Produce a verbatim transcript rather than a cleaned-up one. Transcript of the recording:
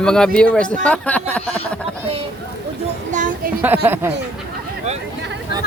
Mga viewers. Kape, udo ng elepante.